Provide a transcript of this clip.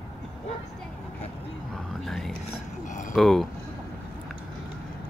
Oh, nice. Oh.